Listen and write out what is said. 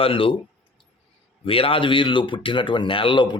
వాళ్ళు వీరాది వీరులు పుట్టినటువంటి నేలలో.